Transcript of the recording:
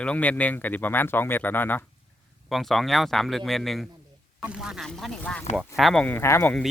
ลงเมตรหนึ่งก็สิประมาณ2 เมตรแล้วเนาะเนาะ กว้างสองยาวสามลึกเมตรหนึ่ง หัวหันพ่อนี่ว่า บ่หาหม่อง